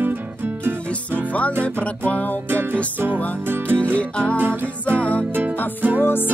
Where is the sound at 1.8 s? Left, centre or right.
Left.